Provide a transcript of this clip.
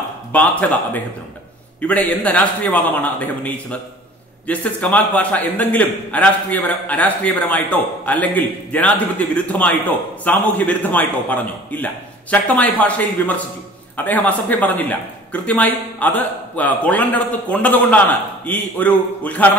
ബാധ്യത അദ്ദേഹത്തിനുണ്ട്. ഇവിടെ എന്ത് രാഷ്ട്രീയവാദമാണ് അദ്ദേഹം ഉന്നയിച്ചത്? ജസ്റ്റിസ് കമാൽ പാഷ എന്തെങ്കിലും അരാഷ്ട്രീയപരമായിട്ടോ അല്ലെങ്കിൽ ജനാധിപത്യ വിരുദ്ധമായിട്ടോ സാമൂഹ്യ വിരുദ്ധമായിട്ടോ പറഞ്ഞോ? ഇല്ല. ശക്തമായ ഭാഷയിൽ വിമർശിച്ചു. അദ്ദേഹം അസഭ്യം പറഞ്ഞില്ല. കൃത്യമായി അത് കൊള്ളേണ്ടടത്ത് കൊണ്ടതുകൊണ്ടാണ് ഈ ഒരു ഉദ്ഘാടന